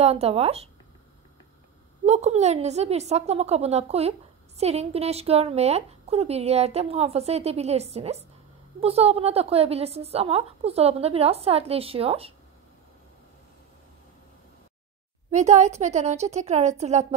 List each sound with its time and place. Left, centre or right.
0.0 s a woman's voice: centre
2.0 s a woman's voice: centre
15.3 s a woman's voice: right